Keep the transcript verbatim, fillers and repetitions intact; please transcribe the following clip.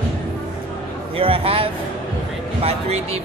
Here I have my three D.